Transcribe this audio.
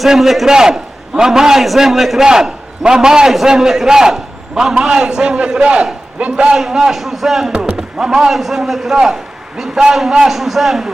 Землекрад! Мамай землекрад! Мамай землекрад! Мамай землекрад! Віддай нашу землю! Мамай землекрад! Віддай нашу землю!